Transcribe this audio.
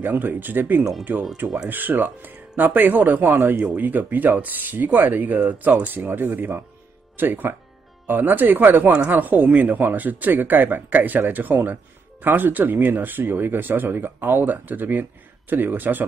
两腿直接并拢就完事了。那背后的话呢，有一个比较奇怪的一个造型啊，这个地方这一块，那这一块的话呢，它的后面的话呢是这个盖板盖下来之后呢，它是这里面呢是有一个小小的一个凹的，在这边这里有个小小。